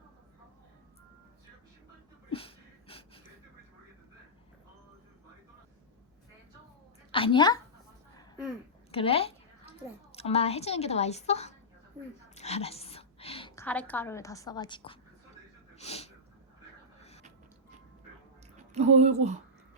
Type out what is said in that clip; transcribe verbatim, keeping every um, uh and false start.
아니야? 응. 그래? 그래. 엄마 해주는 게 더 맛있어? 응. 알았어. 카레가루를 다 써가지고. 어이구.